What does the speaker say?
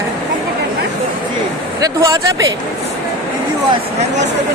এটা ধোয়া যাবে? Easy wash, hand wash.